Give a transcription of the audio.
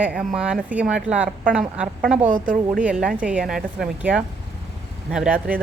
മാനസികമായിട്ടുള്ള അർപ്പണബോധത്തോടു കൂടി എല്ലാം ചെയ്യാനായിട്ട് ശ്രമിക്കുക. നവരാത്രി.